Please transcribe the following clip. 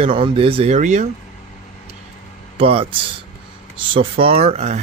On this area, but so far I